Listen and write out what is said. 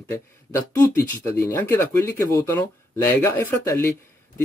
Da tutti i cittadini, anche da quelli che votano Lega e Fratelli.